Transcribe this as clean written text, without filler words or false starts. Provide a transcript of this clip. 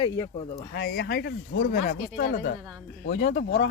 ইয়ে করে দেবো। হ্যাঁ, এই হাঁড়িটা ধরবে না, বুঝতে পারলে তো? ওই জন্য তো বড়।